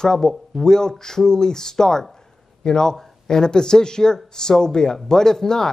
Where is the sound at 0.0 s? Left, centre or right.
Centre.